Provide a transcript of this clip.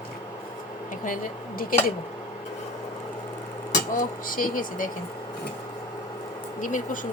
এখন এটা ঢেকে দেব। ও সেই হয়েছে দেখেন ডিমের কুসুম।